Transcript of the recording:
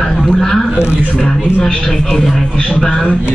Albula und Gardina Strecke der Rhätischen Bahn.